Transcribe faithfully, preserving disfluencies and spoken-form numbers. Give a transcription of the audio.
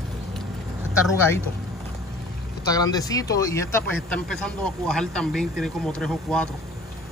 Está arrugadito. Está grandecito y esta pues está empezando a cuajar también, tiene como tres o cuatro.